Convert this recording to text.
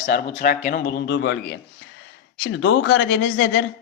Bu Trakya'nın bulunduğu bölge. Şimdi Doğu Karadeniz nedir?